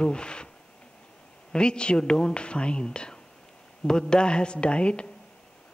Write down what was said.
Proof, which you don't find. Buddha has died.